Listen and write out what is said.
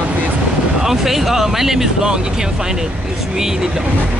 On Facebook. On Facebook, oh, my name is long. You can't find it. It's really long.